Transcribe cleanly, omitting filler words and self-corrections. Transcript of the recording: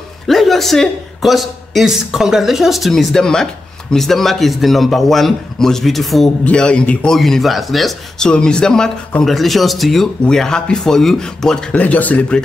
Let's just say, because it's congratulations to Miss Denmark. Miss Denmark is the #1 most beautiful girl in the whole universe. Yes. So Miss Denmark, congratulations to you. We are happy for you. But let's just celebrate.